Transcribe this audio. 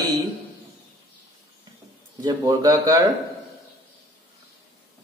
যে বৰ্গাকাৰ।